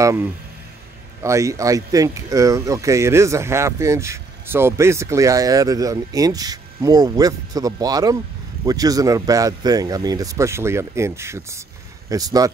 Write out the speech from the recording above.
I think, okay, it is a half inch. So basically I added an inch more width to the bottom, which isn't a bad thing. I mean, especially an inch. It's not